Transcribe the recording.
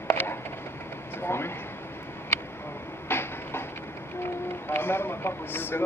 Is it filming? I met him a couple years ago.